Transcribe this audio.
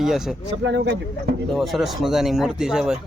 ગયા છે. તો સરસ મજાની મૂર્તિ છે ભાઈ.